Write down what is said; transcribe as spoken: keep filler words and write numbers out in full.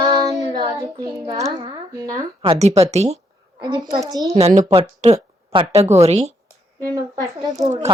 రాజు క్రింద ఉన్న అధిపతి అధిపతి నన్ను పట్టు పట్టగోరి నన్ను పట్టగోరి.